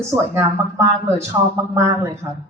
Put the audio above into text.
สวยงามมาก ๆ เลยชอบมาก ๆ เลยค่ะ